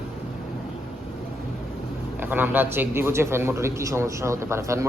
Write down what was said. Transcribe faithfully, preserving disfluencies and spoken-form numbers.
এখন আমরা চেক দিব যে ফ্যান মোটরে কি সমস্যা হতে পারে। ফ্যান।